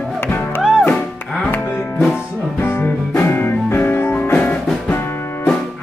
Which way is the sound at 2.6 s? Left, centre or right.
Left.